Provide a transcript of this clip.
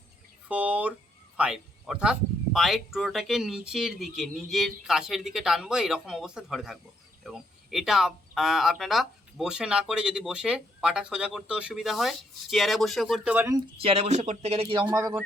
4 5, অর্থাৎ পায়ের টোটাকে নিচের দিকে, নিজের কাছের দিকে টানবো, এরকম অবস্থা ধরে থাকবো। এবং এটা আপনারা বসে না করে, যদি বসে পাটা সোজা করতে অসুবিধা হয়, চেয়ারে বসেও করতে পারেন। চেয়ারে বসে করতে গেলে কীরকমভাবে করতে